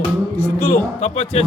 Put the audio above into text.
సిద్ధులు తపస్సు.